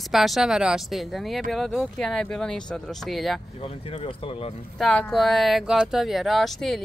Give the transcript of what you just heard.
Spašava roštilj. Da nije bilo Dukija, ne bi bilo ništa od roštilja. I Valentina bi ostala gladna. Tako je, gotov je roštilj.